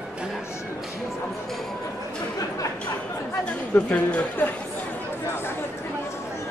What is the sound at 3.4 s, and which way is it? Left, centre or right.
Speech, centre.